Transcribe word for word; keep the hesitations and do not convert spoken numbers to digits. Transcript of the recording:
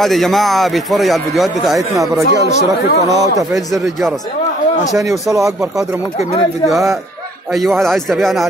يا جماعة بيتفرج على الفيديوهات بتاعتنا، برجاء الاشتراك في القناة وتفعيل زر الجرس عشان يوصلوا أكبر قدر ممكن من الفيديوهات. اي واحد عايز يتابعنا على.